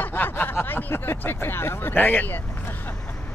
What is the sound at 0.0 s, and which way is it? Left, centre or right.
Speech, left.